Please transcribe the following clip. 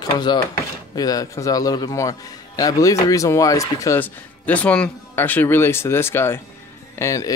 Comes out, look at that, it comes out a little bit more. And I believe the reason why is because this one actually relates to this guy, and